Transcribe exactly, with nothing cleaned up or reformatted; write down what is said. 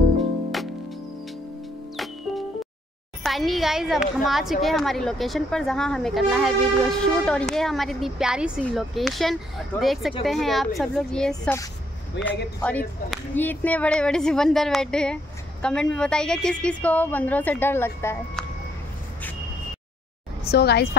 Finally guys अब हम आ चुके हैं हमारी लोकेशन पर जहां हमें करना है वीडियो शूट। और ये हमारी इतनी प्यारी सी लोकेशन देख सकते हैं आप सब लोग, ये सब। और ये इतने बड़े बड़े से बंदर बैठे हैं। कमेंट में बताइएगा किस किस को बंदरों से डर लगता है। So guys.